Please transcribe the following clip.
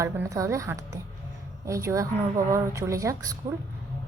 পারবে না তাহলে হাঁটতে। এই যে এখন ওর বাবা চলে যাক স্কুল।